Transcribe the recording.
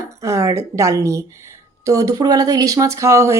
আর ডাল নিয়ে। তো দুপুরবেলা তো ইলিশ মাছ খাওয়া হয়ে।